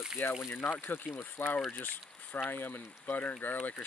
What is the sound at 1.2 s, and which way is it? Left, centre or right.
Speech, left.